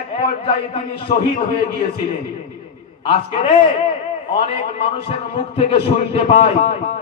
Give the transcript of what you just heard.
পর্যায়ে তিনি শহীদ হয়ে গিয়েছিলেন। আজকে রে অনেক মানুষের মুখ থেকে শুনতে পাই।